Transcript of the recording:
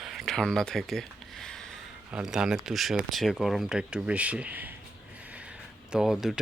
ঠান্ডা থাকে, আর ধানের তুষে হচ্ছে গরমটা একটু বেশি। তো দুইটা।